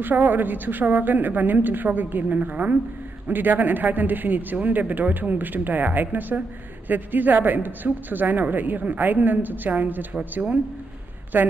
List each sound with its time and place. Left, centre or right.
0.0 s speech: right
11.3 s speech: right